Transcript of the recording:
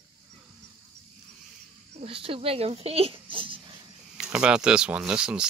It's too big a piece. How about this one? This one's